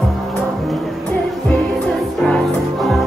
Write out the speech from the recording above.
That Jesus Christ is born.